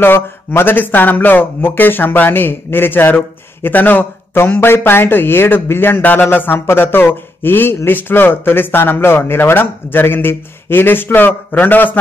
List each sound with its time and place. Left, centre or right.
0.0 s speech: left